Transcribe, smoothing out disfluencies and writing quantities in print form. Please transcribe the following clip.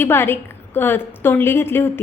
बारीक तोंडली घेतली होती.